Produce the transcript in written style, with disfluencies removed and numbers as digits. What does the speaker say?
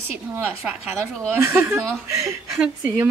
心疼了，刷卡的时候心疼。心。